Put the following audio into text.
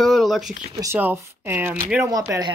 Could electrocute yourself, and you don't want that to happen.